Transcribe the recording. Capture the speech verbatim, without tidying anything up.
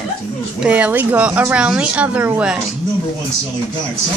Bailey, go around the other way. Number one selling diet.